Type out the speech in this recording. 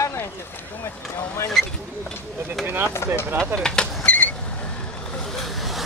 Это 12 операторы.